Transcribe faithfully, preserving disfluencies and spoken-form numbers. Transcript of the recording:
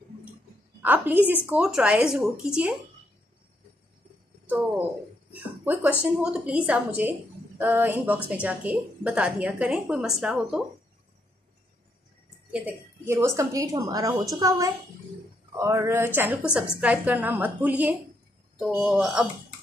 आप प्लीज़ इसको ट्राई ज़रूर कीजिए। तो कोई क्वेश्चन हो तो प्लीज़ आप मुझे इनबॉक्स में जाके बता दिया करें, कोई मसला हो तो। ये देख, ये रोज़ कंप्लीट हमारा हो चुका हुआ है। और चैनल को सब्सक्राइब करना मत भूलिए। तो अब।